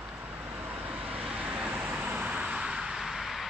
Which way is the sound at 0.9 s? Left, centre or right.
Right.